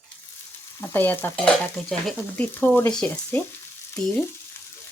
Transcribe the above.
आता यात आपल्याला टाकायचे आहे अगदी थोडेसे असे तीळ.